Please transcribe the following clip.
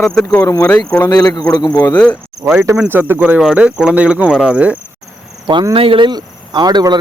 வாரத்திற்கு ஒரு முறை குழந்தைகளுக்கு கொடுக்கும்போது வைட்டமின் சத்து குறைபாடு குழந்தைகளுக்கும் வராது. பண்ணைகளில் ஆடு.